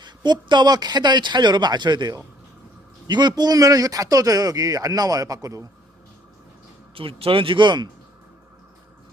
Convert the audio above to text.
뽑다와 캐다의 차이 여러분 아셔야 돼요. 이걸 뽑으면 이거 다 떠져요. 여기 안 나와요, 밖으로. 저는 지금.